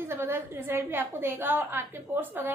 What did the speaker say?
ज़बरदस्त रिजल्ट भी आपको देगा और आपके पोर्स वगैरह।